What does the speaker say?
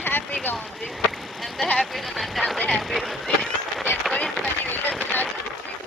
హ్యాపీగా ఉంది. ఎంత హ్యాపీగా ఉందంటే అంత హ్యాపీగా ఉంది. నేను పోయిన పని వెళ్ళొచ్చినాక.